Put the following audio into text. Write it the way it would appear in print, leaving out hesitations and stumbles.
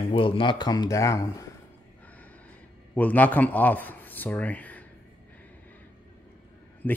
Will not come down. Will not come off, sorry. The